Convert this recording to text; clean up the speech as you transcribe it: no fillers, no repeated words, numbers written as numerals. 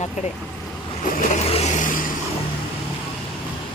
అక్కడే.